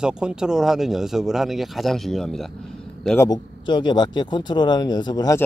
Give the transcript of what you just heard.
컨트롤하는 연습을 하는 게 가장 중요합니다. 내가 목적에 맞게 컨트롤하는 연습을 하지